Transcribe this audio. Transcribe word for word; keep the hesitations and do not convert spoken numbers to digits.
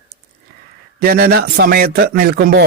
ജനന സമയത്ത് നിൽക്കുമ്പോൾ.